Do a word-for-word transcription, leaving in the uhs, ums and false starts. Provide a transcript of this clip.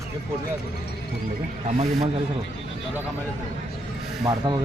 हे पूर्ण. पुरले का? कामाला गिमाला चालू सर्व? मारता वगैरे.